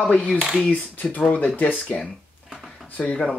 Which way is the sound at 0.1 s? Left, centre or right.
Left.